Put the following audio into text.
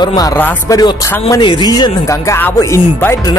Debbarma Rajbari o thangmani reason hwnkha hwnkhe abo invite rwna.